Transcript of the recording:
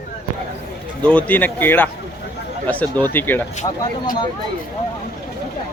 ધોતી ને કેળા હશે, ધોતી કેળા.